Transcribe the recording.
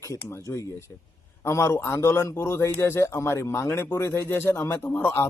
લેખિતમાં જોઈએ છે. અમારું આંદોલન પૂરું થઈ જશે, અમારી માંગણી પૂરી થઈ જશે અને અમે તમારો.